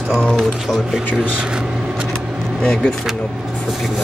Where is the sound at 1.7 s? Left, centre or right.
Centre.